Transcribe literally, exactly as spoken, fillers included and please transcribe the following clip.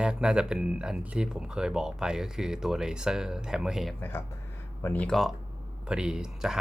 กน่าจะเป็นอันที่ผมเคยบอกไปก็คือตัว Razer Hammerhead นะครับ วันนี้ก็พอดีจะหา